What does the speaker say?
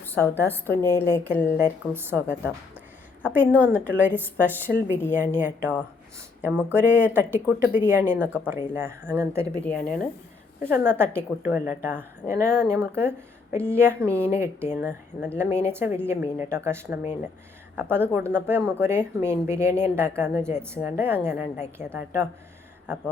സൗദാസ് ദുനിയയിലേക്ക് എല്ലാവർക്കും സ്വാഗതം. അപ്പോൾ ഇന്ന് വന്നിട്ടുള്ള ഒരു സ്പെഷ്യൽ ബിരിയാണി കേട്ടോ. നമുക്കൊരു തട്ടിക്കൂട്ട് ബിരിയാണി എന്നൊക്കെ പറയില്ലേ, അങ്ങനത്തെ ഒരു ബിരിയാണിയാണ്. പക്ഷെ എന്നാൽ തട്ടിക്കൂട്ടുമല്ല കേട്ടോ. അങ്ങനെ നമുക്ക് വലിയ മീൻ കിട്ടിയെന്ന്, നല്ല മീൻ വെച്ചാൽ വലിയ മീൻ കേട്ടോ, കഷ്ണം മീൻ. അപ്പോൾ അത് കൊടുന്നപ്പോൾ നമുക്കൊരു മീൻ ബിരിയാണി ഉണ്ടാക്കാമെന്ന് വിചാരിച്ചു കണ്ട് അങ്ങനെ ഉണ്ടാക്കിയതാട്ടോ. അപ്പോൾ.